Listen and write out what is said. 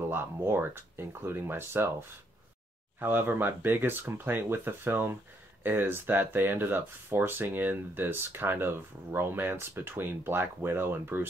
A lot more, including myself. However, my biggest complaint with the film is that they ended up forcing in this kind of romance between Black Widow and Bruce.